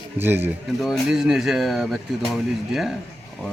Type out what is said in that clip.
জি জি। কিন্তু ওই লিজ নিয়েছে, ব্যক্তিগতভাবে লিজ নিয়ে।